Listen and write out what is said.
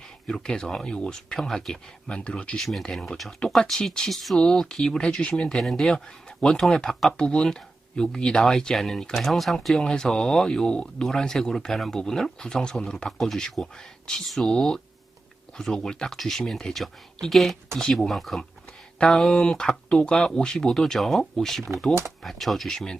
이렇게 해서 요거 수평하게 만들어 주시면 되는 거죠. 똑같이 치수 기입을 해주시면 되는데요. 원통의 바깥 부분 여기 나와 있지 않으니까 형상투영해서 요 노란색으로 변한 부분을 구성선으로 바꿔주시고 치수 구속을 딱 주시면 되죠. 이게 25만큼. 다음 각도가 55도죠. 55도 맞춰주시면.